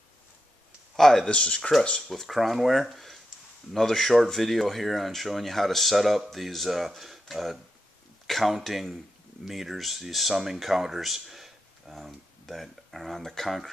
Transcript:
Hi, this is Chris with Cronware. Another short video here on showing you how to set up these counting meters, these summing counters that are on the